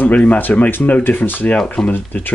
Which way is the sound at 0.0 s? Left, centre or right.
Left.